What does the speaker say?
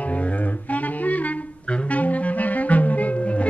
(no speech)